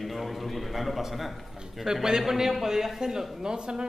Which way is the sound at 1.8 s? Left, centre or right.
Centre.